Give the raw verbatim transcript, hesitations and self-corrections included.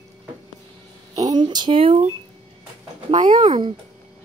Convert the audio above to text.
into my arm.